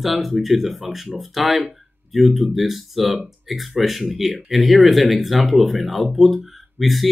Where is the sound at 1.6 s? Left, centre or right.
Centre.